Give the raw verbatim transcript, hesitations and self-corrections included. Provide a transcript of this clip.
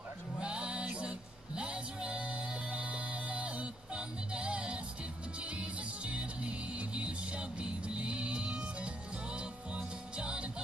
Rise up, Lazarus, rise up from the dust. If in Jesus you believe, you shall be released. Go forth, John and